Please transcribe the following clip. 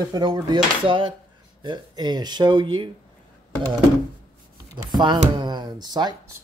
Flip it over to the other side and show you the fine sights.